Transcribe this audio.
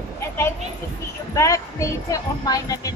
And I want to see you back later on my.